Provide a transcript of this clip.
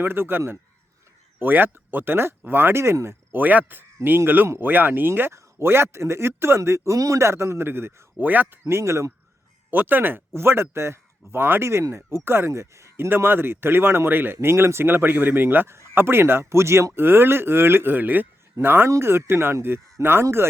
எடுத்து உட்கார்ந்தேன். ஒயாத் ஒத்தன வாடி வெண்ண. ஒயாத் நீங்களும், ஒயா நீங்க, ஒயாத் இந்த இத்து வந்து உம்முண்டு அர்த்தம் தந்திருக்குது. ஒயாத் நீங்களும், ஒத்தன உவ்வடத்தை வாடி வெண்ண உட்காருங்க. இந்த மாதிரி தெளிவான முறையில் நீங்களும் சிங்களம் படிக்க விரும்புறீங்களா? அப்படின்டா 0777 484 4.